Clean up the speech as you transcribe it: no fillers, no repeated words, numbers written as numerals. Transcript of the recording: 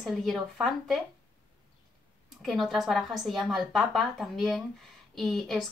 El Hierofante, que en otras barajas se llama el Papa también, y es